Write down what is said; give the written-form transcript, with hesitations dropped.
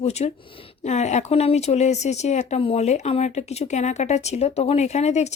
প্রচুর। আর এখন আমি চলে এসেছি একটা মলে, আমার একটা কিছু কেনাকাটা ছিল। তখন এখানে দেখছি।